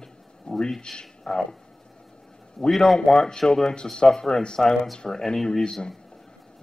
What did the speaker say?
Reach out. We don't want children to suffer in silence for any reason.